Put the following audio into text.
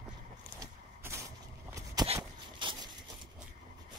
(no speech)